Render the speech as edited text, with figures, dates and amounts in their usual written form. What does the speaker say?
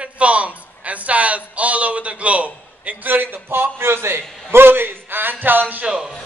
Forms and styles all over the globe, including the pop music, movies, and talent shows.